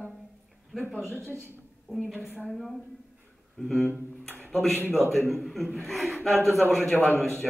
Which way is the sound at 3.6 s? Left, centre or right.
Centre.